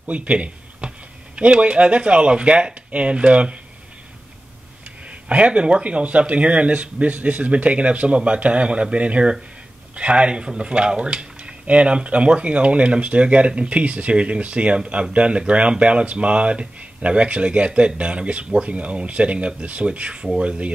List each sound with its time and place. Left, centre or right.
0.0 s speech: right
5.3 s speech: right